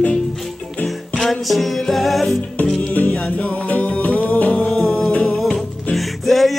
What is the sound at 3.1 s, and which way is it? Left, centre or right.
Music, left.